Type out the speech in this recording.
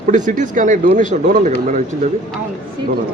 ఇప్పుడు CT scan డోనర్లే కదా madam ఇచ్చింది అవి? అవును. డోనర్.